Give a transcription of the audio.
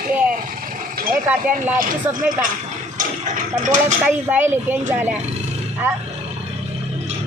ते आहे का त्यांना दिसत नाही का? का डोळ्यात काही जायले त्यांच्या आल्या? हा.